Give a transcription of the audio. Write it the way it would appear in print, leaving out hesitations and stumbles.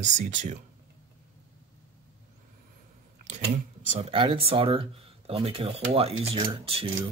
C2. Okay, so I've added solder. That'll make it a whole lot easier to